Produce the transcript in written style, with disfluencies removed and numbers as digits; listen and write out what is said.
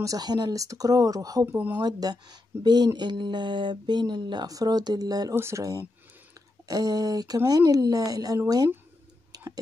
أحيانا الاستقرار وحب ومودة بين الأفراد الأسرة يعني. كمان الألوان.